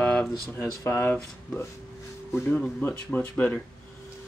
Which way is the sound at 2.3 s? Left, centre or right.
Left.